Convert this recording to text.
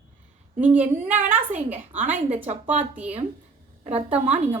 நீங்கள் என்ன வேணால் செய்யுங்க, ஆனால் இந்த சப்பாத்தியும் ரத்தமாக நீங்கள்